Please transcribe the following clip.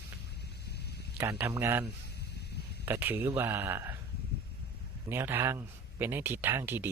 การทำงาน ก็ถือว่า แนวทางเป็นในทิศทางที่ดี